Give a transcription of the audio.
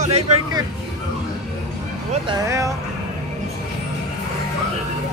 Daybreaker. What the hell?